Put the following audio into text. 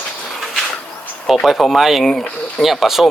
ผ่อไปผ่อมาอย่างเนี้ย ปลาส้ม